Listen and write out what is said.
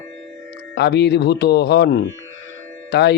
আবির্ভূত হন। তাই।